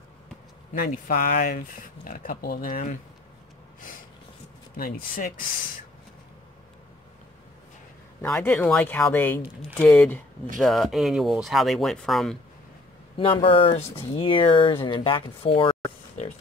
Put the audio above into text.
95, got a couple of them. 96. Now, I didn't like how they did the annuals, how they went from numbers to years and then back and forth. There's